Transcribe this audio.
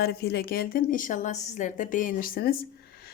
Tarifiyle geldim. İnşallah sizler de beğenirsiniz.